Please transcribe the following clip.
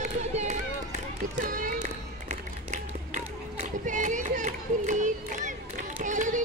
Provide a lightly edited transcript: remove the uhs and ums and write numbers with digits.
The child, the parents have to lead, follow the